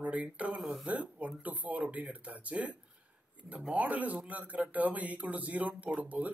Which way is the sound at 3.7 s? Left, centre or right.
Right.